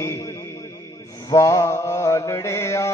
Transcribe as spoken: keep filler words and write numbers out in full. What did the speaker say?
वालड़िया।